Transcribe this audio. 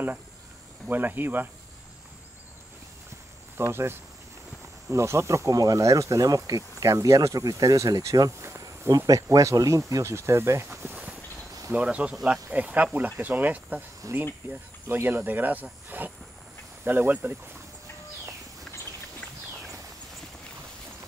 Buena jiba. Entonces, nosotros como ganaderos tenemos que cambiar nuestro criterio de selección. Un pescuezo limpio, si usted ve, no grasoso. Las escápulas que son estas, limpias, no llenas de grasa. Dale vuelta, Lico.